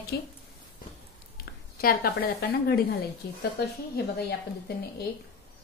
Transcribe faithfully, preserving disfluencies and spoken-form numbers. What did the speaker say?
चार कापडात आपल्याला घडी घालायची. तर कशी, हे बघा या पद्धतीने एक.